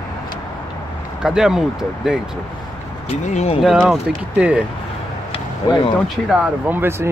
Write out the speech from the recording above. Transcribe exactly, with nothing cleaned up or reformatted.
Cadê a multa? Dentro. Tem nenhuma multa dentro. Não, tem que ter. Ué, então tiraram. Vamos ver se a gente